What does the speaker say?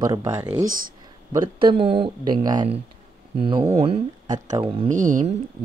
Berbaris bertemu dengan nun atau mim.